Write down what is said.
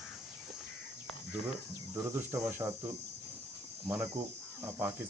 దురదృష్టవశాత్తు మనకు ఆ పాకిస్తాన్.